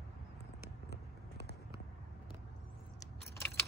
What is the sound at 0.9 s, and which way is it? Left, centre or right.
Vehicle, left.